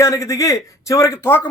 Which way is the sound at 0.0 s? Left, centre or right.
Left.